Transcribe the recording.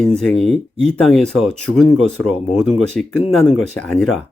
인생이 이 땅에서 죽은 것으로 모든 것이 끝나는 것이 아니라